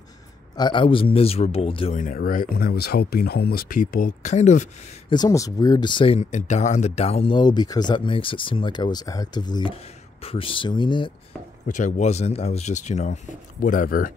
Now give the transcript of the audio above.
I was miserable doing it, right? When I was helping homeless people, kind of, it's almost weird to say on the down low because that makes it seem like I was actively pursuing it, which I wasn't. I was just, you know, whatever.